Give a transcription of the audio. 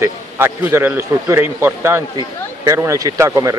A chiudere le strutture importanti per una città come